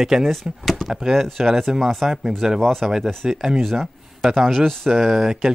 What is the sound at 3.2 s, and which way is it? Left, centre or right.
Speech, centre.